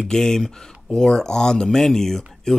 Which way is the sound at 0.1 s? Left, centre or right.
Centre.